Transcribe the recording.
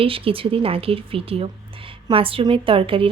বেশ কিছুদিন আগের ভিডিও, মাশরুমের তরকারি।